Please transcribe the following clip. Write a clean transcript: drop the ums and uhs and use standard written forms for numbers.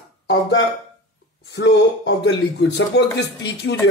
of the flow of the liquid. Suppose this PQ जो